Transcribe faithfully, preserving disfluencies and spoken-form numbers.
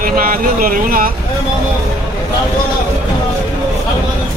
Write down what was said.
Lima dua ribu.